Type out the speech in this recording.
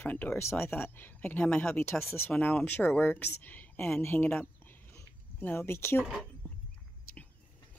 Front door. So I thought I can have my hubby test this one out. I'm sure it works, and hang it up, and it'll be cute.